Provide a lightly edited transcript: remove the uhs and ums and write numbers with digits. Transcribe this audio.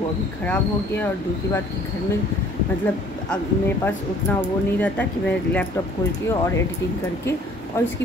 वो अभी ख़राब हो गया। और दूसरी बात कि घर में मतलब अब मेरे पास उतना वो नहीं रहता कि मैं लैपटॉप खोल के और एडिटिंग करके और इसकी।